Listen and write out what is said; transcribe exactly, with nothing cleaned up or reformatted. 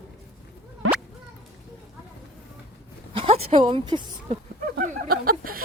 아, 제 원피스.